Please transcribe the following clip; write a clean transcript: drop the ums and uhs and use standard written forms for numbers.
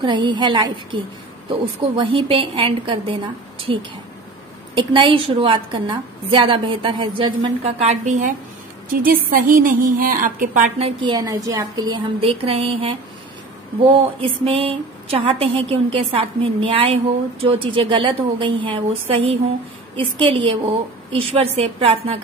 रही है लाइफ की तो उसको वहीं पे एंड कर देना ठीक है, एक नई शुरुआत करना ज्यादा बेहतर है। जजमेंट का कार्ड भी है, चीजें सही नहीं है। आपके पार्टनर की एनर्जी आपके लिए हम देख रहे हैं, वो इसमें चाहते हैं कि उनके साथ में न्याय हो, जो चीजें गलत हो गई हैं वो सही हो, इसके लिए वो ईश्वर से प्रार्थना।